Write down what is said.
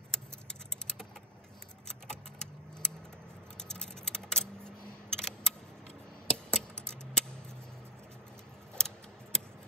(no speech)